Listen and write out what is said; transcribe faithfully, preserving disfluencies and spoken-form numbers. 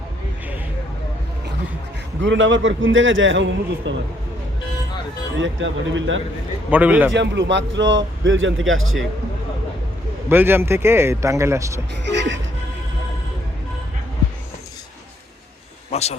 গরু নামার পর কোন জায়গায় যায় আমি মুখস্থ আমার। এই একটা body builder, body builder Belgium blue, মাত্র বেলজিয়াম থেকে আসছে। বেলজিয়াম থেকে টাঙ্গাইলে আসছে। মাশাআল্লাহ।